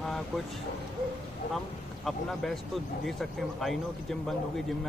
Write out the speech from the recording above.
कुछ हम अपना बेस्ट तो दे सकते हैं। I know कि जिम बंद हो गई, जिम में।